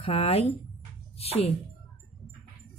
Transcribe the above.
ખાય છે.